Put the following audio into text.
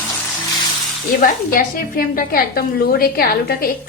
এবার গ্যাসের ফ্লেমটাকে একদম লো রেখে আলুটাকে একটু